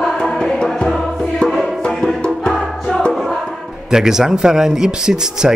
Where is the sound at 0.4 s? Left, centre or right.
Centre.